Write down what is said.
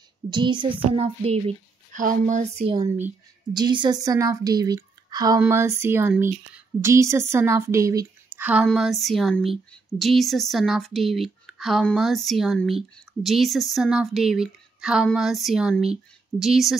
Jesus, Son of David, have mercy on me. Jesus, Son of David, have mercy on me. Jesus, Son of David, have mercy on me. Jesus, Son of David, have mercy on me. Jesus, Son of David, have mercy on me. Jesus.